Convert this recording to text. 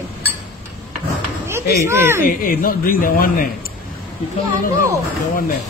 Hey, hey, hey, hey, not drink that one eh. You can't not drink that one eh.